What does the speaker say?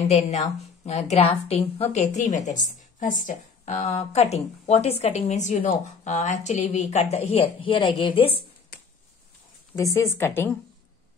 Then grafting. Okay, three methods. First, cutting. What is cutting means, you know, actually we cut the, here I gave this. This is cutting.